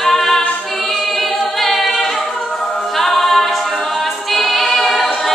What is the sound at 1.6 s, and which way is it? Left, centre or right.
A capella, centre.